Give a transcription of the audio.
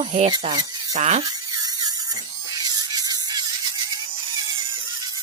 Correta, tá?